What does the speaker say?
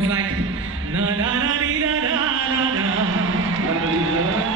Like na na na na na na na.